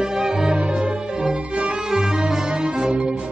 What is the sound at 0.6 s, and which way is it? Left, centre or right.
Music, right.